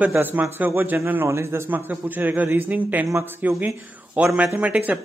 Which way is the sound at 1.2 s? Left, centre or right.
Right.